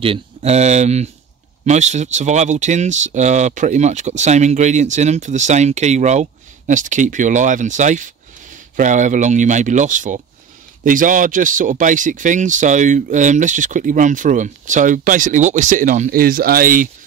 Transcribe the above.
Most survival tins are pretty much got the same ingredients in them for the same key role. That's to keep you alive and safe for however long you may be lost for. These are just sort of basic things, so let's just quickly run through them. So basically what we're sitting on is a